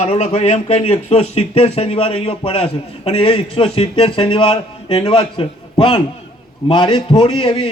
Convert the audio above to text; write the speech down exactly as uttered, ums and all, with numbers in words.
લખો એમ કહીને એકસો સિત્તેર શનિવાર અહીંયા પડ્યા છે અને એ એકસો સિત્તેર શનિવાર એનવા જ છે. પણ મારી થોડી એવી.